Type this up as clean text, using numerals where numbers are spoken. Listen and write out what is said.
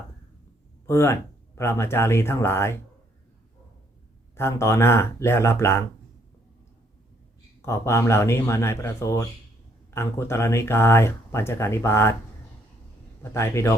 เพื่อนพรหมจารีทั้งหลาย ทั้งต่อหน้าและรับหลัง ข้อความเหล่านี้มาในพระสูตร อังคุตตรนิกาย ปัญจกนิบาต พระไตรปิฎก